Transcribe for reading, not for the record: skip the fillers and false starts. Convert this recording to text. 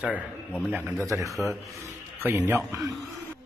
这儿我们两个人在这里喝喝饮料。